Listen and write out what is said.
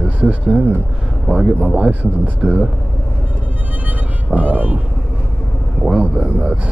Assistant, and while I get my license and stuff. Well then, that's